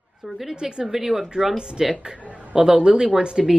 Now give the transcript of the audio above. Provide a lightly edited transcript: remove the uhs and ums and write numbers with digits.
So we're going to take some video of Drumstick, although Lily wants to be